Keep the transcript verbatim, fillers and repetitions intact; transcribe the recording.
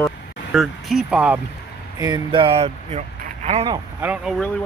your key fob. And, uh, you know, I, I don't know. I don't know really what.